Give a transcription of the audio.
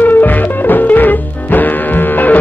(no speech)